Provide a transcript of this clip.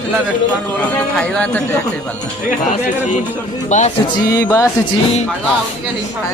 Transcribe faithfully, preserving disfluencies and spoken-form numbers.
Restaurant ଭଲ, କିନ୍ତୁ ଖାଇବା ଏତେ ଟେଷ୍ଟ ହେଇପାରିଲା। ବାସୁଛି ବାସୁଛି।